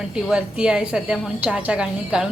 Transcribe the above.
पण ती वरती आहे सध्या, म्हणून चहाच्या गाळणीत गाळून.